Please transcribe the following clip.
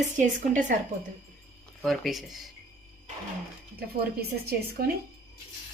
చేసుకుంటే సరిపోతుంది. 4 పీసెస్. ఇట్లా 4 పీసెస్ చేసుకొని.